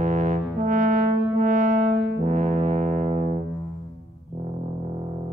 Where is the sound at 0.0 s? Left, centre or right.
Right.